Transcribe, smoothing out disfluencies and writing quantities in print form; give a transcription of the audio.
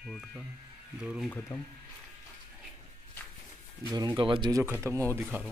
Board का दो room ख़त्म, दो रूम का बाद जो जो ख़त्म हुआ वो दिखा रहा हूँ।